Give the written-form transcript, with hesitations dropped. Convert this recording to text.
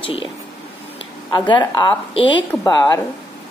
चाहिए। अगर आप एक बार।